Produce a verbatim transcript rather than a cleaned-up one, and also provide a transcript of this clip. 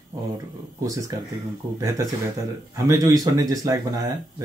और कोशिश करते हैं कि उनको बेहतर से बेहतर, हमें जो ईश्वर ने जिस लायक बनाया है।